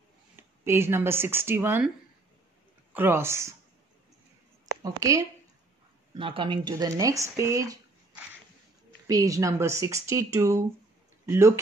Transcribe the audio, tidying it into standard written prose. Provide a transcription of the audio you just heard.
Page number 61, cross. Okay. Now coming to the next page, page number 62. Look.